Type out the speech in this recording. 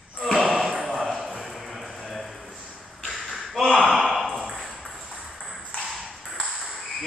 Oh, fuck.